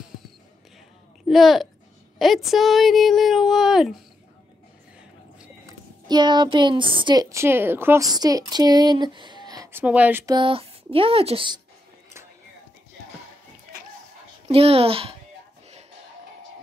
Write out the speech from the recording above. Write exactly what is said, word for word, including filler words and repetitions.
Look, a tiny little one. Yeah, I've been stitching, cross-stitching. It's my Welsh bath. Yeah, just, yeah.